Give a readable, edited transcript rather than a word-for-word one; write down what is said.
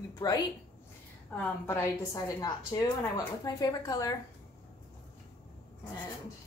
Bright, but I decided not to, and I went with my favorite color. And